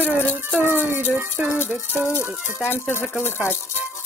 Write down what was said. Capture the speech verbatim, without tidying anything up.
Пытаемся заколыхать.